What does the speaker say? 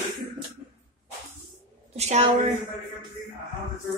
The shower.